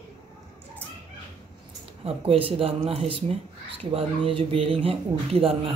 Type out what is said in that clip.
आपको ऐसे डालना है इसमें। उसके बाद में ये जो बेरिंग है उल्टी डालना है।